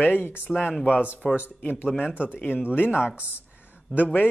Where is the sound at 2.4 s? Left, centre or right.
Left.